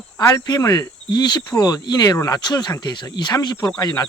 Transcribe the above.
RPM을 20% 이내로 낮춘 상태에서 20, 30%까지 낮춘.